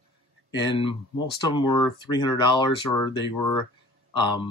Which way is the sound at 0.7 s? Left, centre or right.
Centre.